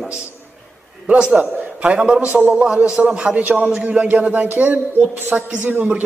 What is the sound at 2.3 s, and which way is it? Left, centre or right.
A man's voice, right.